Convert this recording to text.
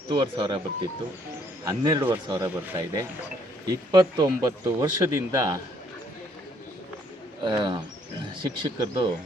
10,500 ಬರ್ತಿತ್ತು, 12,500 ಬರ್ತಾಯಿದೆ. 29 ವರ್ಷದಿಂದ ಶಿಕ್ಷಕರದು.